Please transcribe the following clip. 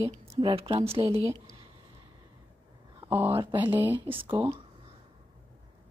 Bread crumbs ले लिए और पहले इसको।